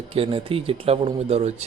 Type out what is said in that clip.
શક્ય નથી. જેટલા પણ ઉમેદવારો છે.